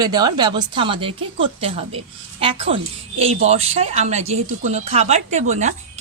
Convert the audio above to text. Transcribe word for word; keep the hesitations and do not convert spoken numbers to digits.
দেওয়ার ব্যবস্থা আমাদেরকে করতে হবে। এখন এই বর্ষায় আমরা যেহেতু কোনো খাবার দেব না।